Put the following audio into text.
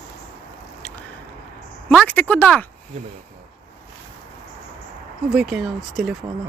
Макс, ти куди? Где моя? Викинув з телефону.